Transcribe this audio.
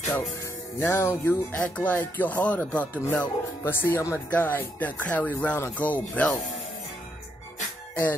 Out. Now you act like your heart about to melt. But see, I'm the guy that carry around a gold belt. And